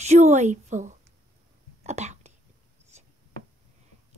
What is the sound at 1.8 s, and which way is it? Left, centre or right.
Whispering, right.